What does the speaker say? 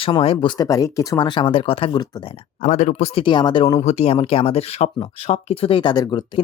সময় বুঝতে পারি কিছু মানুষ আমাদের কথা গুরুত্ব দেয় না। আমাদের উপস্থিতি, আমাদের অনুভূতি, এমনকি আমাদের স্বপ্ন, সবকিছুতেই তাদের গুরুত্ব।